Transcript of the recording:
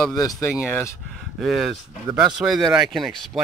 Of this thing is the best way that I can explain.